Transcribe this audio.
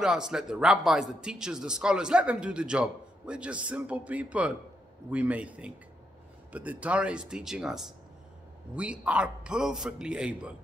Us, let the rabbis, the teachers, the scholars, let them do the job. We're just simple people, we may think. But the Torah is teaching us we are perfectly able.